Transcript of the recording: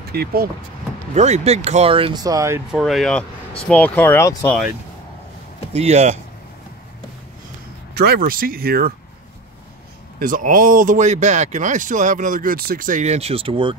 People, very big car inside for a small car outside. The driver's seat here is all the way back, and I still have another good 6-8 inches to work